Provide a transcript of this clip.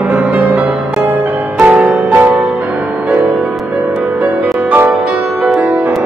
(no speech)